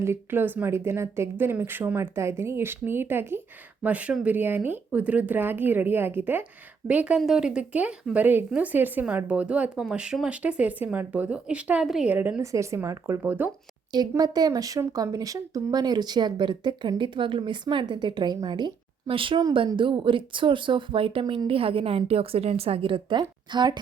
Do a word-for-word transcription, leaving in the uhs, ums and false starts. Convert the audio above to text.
Lid close ಮಾಡಿದ್ದನ್ನು ತೆಗೆದು ನಿಮಗೆ ಶೋ ಮಾಡ್ತಾ ಇದ್ದೀನಿ. ಎಷ್ಟು ನೀಟಾಗಿ ಮಶ್ರೂಮ್ ಬಿರಿಯಾನಿ ಉದುರುದ್ರಾಗಿ ರೆಡಿಯಾಗಿದೆ. ಬೇಕಂದವ್ರು ಇದಕ್ಕೆ ಬರೀ ಎಗ್ನೂ ಸೇರಿಸಿ ಮಾಡ್ಬೋದು ಅಥವಾ ಮಶ್ರೂಮ್ ಅಷ್ಟೇ ಸೇರಿಸಿ ಮಾಡ್ಬೋದು. ಇಷ್ಟ ಆದರೆ ಎರಡನ್ನೂ ಸೇರಿಸಿ ಮಾಡ್ಕೊಳ್ಬೋದು. ಎಗ್ ಮತ್ತು ಮಶ್ರೂಮ್ ಕಾಂಬಿನೇಷನ್ ತುಂಬಾ ರುಚಿಯಾಗಿ ಬರುತ್ತೆ. ಖಂಡಿತವಾಗ್ಲೂ ಮಿಸ್ ಮಾಡ್ದಂತೆ ಟ್ರೈ ಮಾಡಿ. ಮಶ್ರೂಮ್ ಬಂದು rich source of vitamin D ಹಾಗೆಯೇ ಆ್ಯಂಟಿ ಆಕ್ಸಿಡೆಂಟ್ಸ್ ಆಗಿರುತ್ತೆ. ಹಾರ್ಟ್.